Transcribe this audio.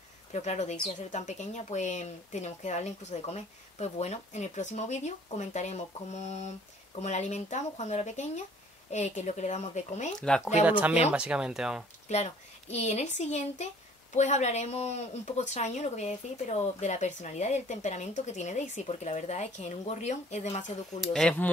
Pero claro, Daisy al ser tan pequeña, pues tenemos que darle incluso de comer. Pues bueno, en el próximo vídeo comentaremos cómo la alimentamos cuando era pequeña, qué es lo que le damos de comer. Las cuidas también, básicamente, vamos. Claro. Y en el siguiente, pues hablaremos un poco extraño lo que voy a decir, pero de la personalidad y el temperamento que tiene Daisy, porque la verdad es que en un gorrión es demasiado curioso. Es